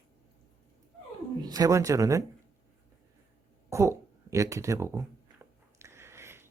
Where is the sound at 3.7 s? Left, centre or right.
Centre.